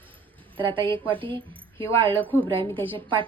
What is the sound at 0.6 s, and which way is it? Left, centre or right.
A woman's voice, right.